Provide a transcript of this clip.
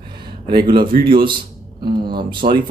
regular videos. I'm sorry.